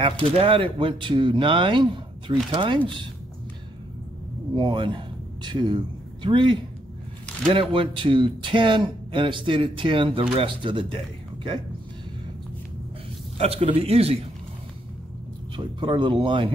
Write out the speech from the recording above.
After that, it went to 9 three times. 1, 2, 3. Then it went to 10, and it stayed at 10 the rest of the day, okay? That's going to be easy. So we put our little line here.